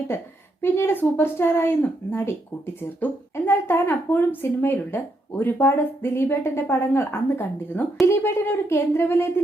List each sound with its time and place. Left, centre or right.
0.1 s speech: left